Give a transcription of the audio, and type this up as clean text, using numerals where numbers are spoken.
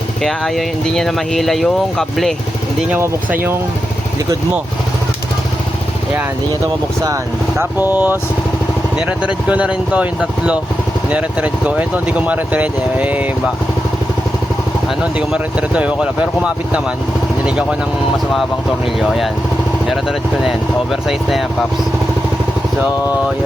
Kaya ayaw, hindi niya na mahila yung kable. Hindi niya mabuksan yung likod mo. Ayan, hindi niya ito mabuksan. Tapos, niretread ko na rin to, yung tatlo. Niretread ko. Ito, hindi ko ma-retread. Ano, hindi ko ma-retread to. Ewan ko lang. Pero kumapit naman. Nilagyan ko ng mas mahabang tornilyo. Ayan. Niretread ko na yan. Oversize na yan, Paps. So,